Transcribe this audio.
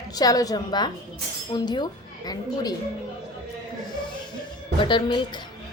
ચાલો જમવા, ઊંધિયું and puri, butter milk.